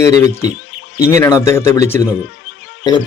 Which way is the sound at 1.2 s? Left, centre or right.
Centre.